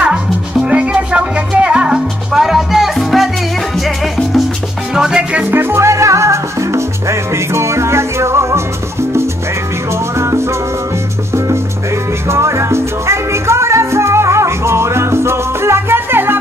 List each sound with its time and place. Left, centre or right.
0.7 s music: right
2.3 s music: centre
4.9 s music: centre
5.5 s salsa music: right
5.8 s salsa music: right
9.9 s music: right